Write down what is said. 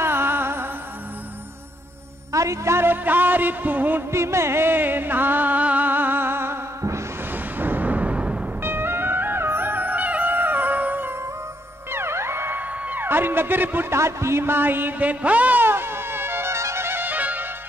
अरे चारों चार खूंटी में ना। अरे नगर बुटाटी माई देखो।